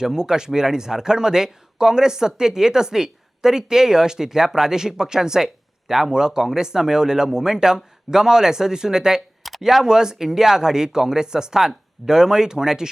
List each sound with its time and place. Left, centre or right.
0.0 s speech: centre
9.4 s speech: centre